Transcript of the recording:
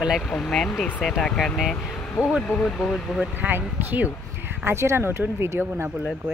পেলাই কমেণ্ট দিছে, তাৰ কাৰণে বহুত বহুত বহুত বহুত thank you. আজি এটা নতুন ভিডিঅ' বনাবলৈ গৈ।